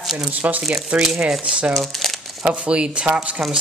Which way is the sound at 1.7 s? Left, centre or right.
Centre.